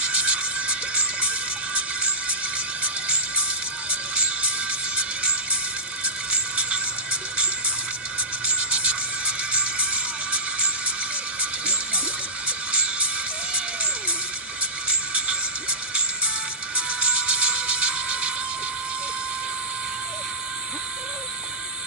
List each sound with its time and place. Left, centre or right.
0.0 s music: right
8.5 s music: right
12.4 s music: right
14.9 s music: right
16.7 s music: right